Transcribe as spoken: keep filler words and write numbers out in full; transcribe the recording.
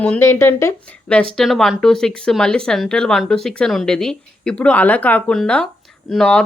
ముందు ఏంటంటే western one two six, మళ్ళీ central one two six అని ఉండేది. ఇప్పుడు అలా కాకుండా నార్త్.